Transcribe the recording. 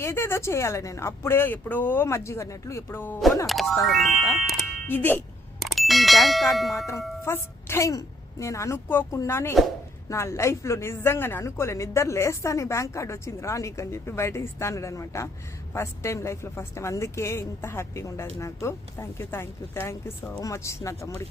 ఏదేదో చేయాలి నేను. అప్పుడే ఎప్పుడో మజ్జిగ అన్నట్లు ఎప్పుడో నాకు వస్తుంది అనమాట. ఇది ఈ బ్యాంక్ కార్డ్ మాత్రం ఫస్ట్ టైం నేను అనుకోకుండానే నా లైఫ్లో నిజంగానే అనుకోలే, నిద్ర లేస్తానే బ్యాంక్ కార్డు వచ్చింది రా నీకు అని చెప్పి బయట ఇస్తాను అనమాట. ఫస్ట్ టైం లైఫ్లో ఫస్ట్ టైం, అందుకే ఇంత హ్యాపీగా ఉండదు నాకు. Thank you, thank you, thank you so much నా తమ్ముడికి.